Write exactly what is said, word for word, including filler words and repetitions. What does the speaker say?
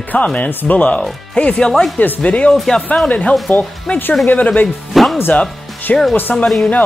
Comments below. Hey, if you liked this video, if you found it helpful, make sure to give it a big thumbs up, share it with somebody you know.